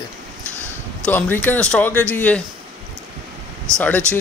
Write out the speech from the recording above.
तो American stock है जी ये, 6.5।